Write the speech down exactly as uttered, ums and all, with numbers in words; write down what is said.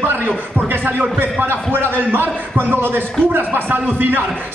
Barrio. ¿Por qué salió el pez para fuera del mar? Cuando lo descubras vas a alucinar.